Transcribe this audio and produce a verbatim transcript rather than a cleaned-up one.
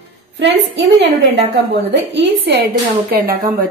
Friends, ഇന്ന് ഞാനിവിടെ ഉണ്ടാക്കാൻ പോകുന്നത് ഈസി ആയിട്ട് നമുക്ക് ഉണ്ടാക്കാൻ പറ്റും.